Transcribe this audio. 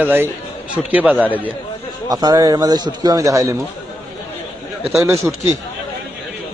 যাই শুটকির বাজারে দিয়া, আপনারা এর মাঝে শুটকিও আমি দেখাইলিমু। এটা হইলো শুটকি।